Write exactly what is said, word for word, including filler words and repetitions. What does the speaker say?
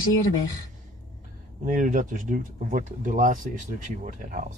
Weg. Wanneer u dat dus doet, wordt de laatste instructie wordt herhaald.